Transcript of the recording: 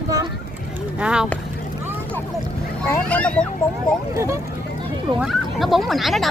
Được không? Nó bún bún bún luôn á. Nó bún hồi nãy nó.